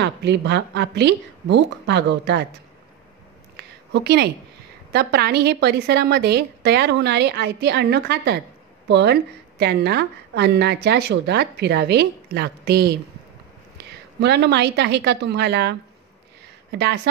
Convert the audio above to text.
आपली भूक भागवतात, हो की नाही? तर प्राणी हे परिसरामध्ये तयार होणारे आयते अन्न खातात, पण त्यांना अन्नाच्या शोधात फिरावे लागते. मुलांना, माहीत आहे का तुम्हाला? डासा.